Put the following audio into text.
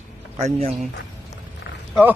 Kanyang. Oh.